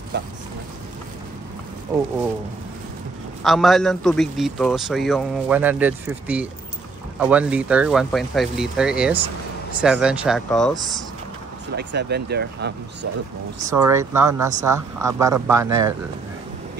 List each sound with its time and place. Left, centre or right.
3.4 s a man's voice: centre
11.7 s speech: right
13.7 s speech: centre